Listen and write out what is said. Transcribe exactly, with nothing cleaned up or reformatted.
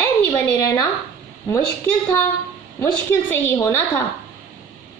ही बने रहना मुश्किल था, मुश्किल से ही होना था।